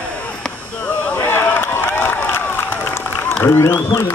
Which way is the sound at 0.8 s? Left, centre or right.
Left.